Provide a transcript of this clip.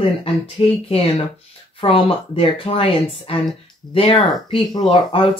And taking from their clients, and their people are out.